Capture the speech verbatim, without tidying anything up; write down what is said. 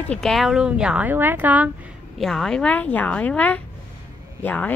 Chị cao luôn, giỏi quá con. Giỏi quá, giỏi quá. Giỏi.